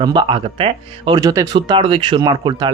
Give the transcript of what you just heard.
ಆಗುತ್ತೆ. ಅವ್ರ ಜೊತೆಗೆ ಸುತ್ತಾಡೋದಕ್ಕೆ ಶುರು ಮಾಡ್ಕೊಳ್ತಾಳೆ.